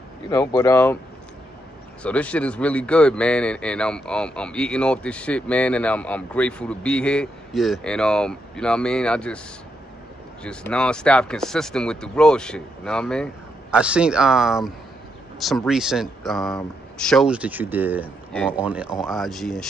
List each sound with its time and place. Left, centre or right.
0.3 s speech: centre
2.0 s speech: centre
10.4 s speech: centre
18.3 s speech: centre
18.6 s speech: centre